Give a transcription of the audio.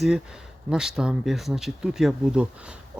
На штамбі. Значить, тут я буду.